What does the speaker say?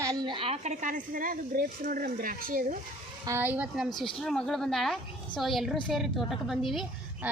ಅಲ್ಲಿ ಆ ಕಡೆ ಕಾಣಿಸ್ತಿದ್ರೆ ಅದು ಗ್ರೇಪ್ಸ್ ನೋಡ್ರಿ, ನಮ್ಮ ದ್ರಾಕ್ಷಿ ಅದು. ಇವತ್ತು ನಮ್ಮ ಸಿಸ್ಟರ್ ಮಗಳು ಬಂದಾಳ. ಸೊ ಎಲ್ಲರೂ ಸೇರಿ ತೋಟಕ್ಕೆ ಬಂದೀವಿ.